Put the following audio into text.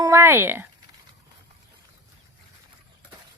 ไว้